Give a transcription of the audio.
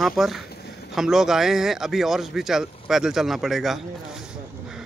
यहाँ पर हम लोग आए हैं, अभी और भी पैदल चलना पड़ेगा।